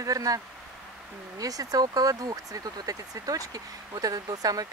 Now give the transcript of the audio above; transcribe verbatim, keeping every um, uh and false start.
Наверное, месяца около двух цветут вот эти цветочки. Вот этот был самый